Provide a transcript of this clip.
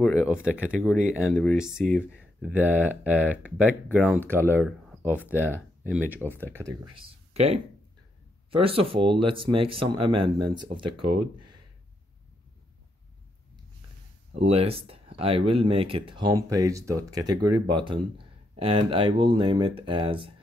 Of the category, and we receive the background color of the image of the categories. Okay, first of all, let's make some amendments of the code. List, I will make it homepage.category button, and I will name it as